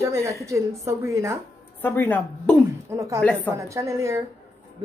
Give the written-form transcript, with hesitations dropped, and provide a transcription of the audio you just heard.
Jamaica Kitchen, Sabrina. Sabrina, boom. Bless up. On the channel here.